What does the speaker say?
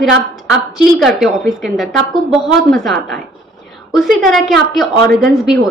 फिर आप चिल करते हो ऑफिस के अंदर, तो आपको बहुत मजा आता है। उसी तरह के आपके ऑर्गन्स भी।